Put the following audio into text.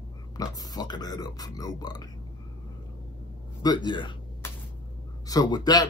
Not fucking that up for nobody. But yeah. So with that